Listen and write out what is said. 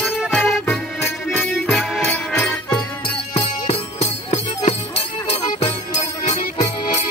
(no speech)